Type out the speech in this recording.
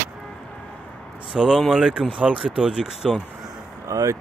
Салому алайкум, халқи Тоҷикистон. Ай.